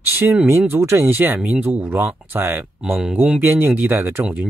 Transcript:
亲民族阵线民族武装在猛攻边境地带的政府军。